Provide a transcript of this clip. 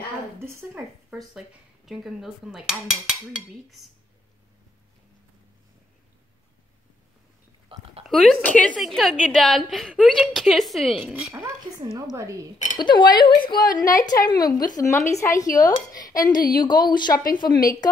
This is like my first like drink of milk in like, I don't know, 3 weeks. Who you kissing, Cookie Don? Who you kissing? I'm not kissing nobody. But then why do you always go out nighttime with mommy's high heels and you go shopping for makeup?